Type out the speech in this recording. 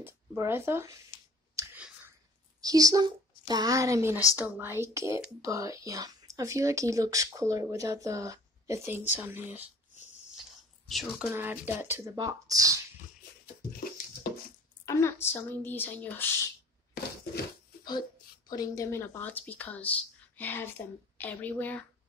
Bertha. He's not bad. I mean, I still like it, but yeah. I feel like he looks cooler without the things on his. So we're gonna add that to the box. I'm not selling these. I just putting them in a box because I have them everywhere.